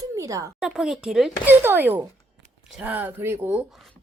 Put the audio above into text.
입니다. 짜파게티를 뜯어요. 자, 그리고.